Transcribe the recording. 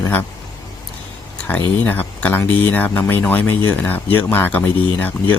ไหมครับ ไขนะครับกำลังดีนะครับนะไม่น้อยไม่เยอะนะครับ เยอะมากก็ไม่ดีนะครับเยอะ